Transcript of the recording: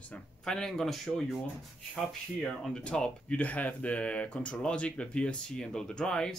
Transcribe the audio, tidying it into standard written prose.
Finally, I'm gonna show you up here on the top, you do have the ControlLogix, the PLC, and all the drives.